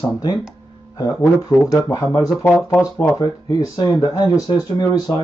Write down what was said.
Something will prove that Muhammad is a false prophet. He is saying the angel says to me, recite.